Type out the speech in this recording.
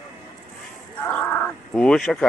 Puxa, cara.